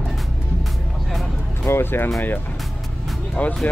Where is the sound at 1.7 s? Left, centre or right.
Left.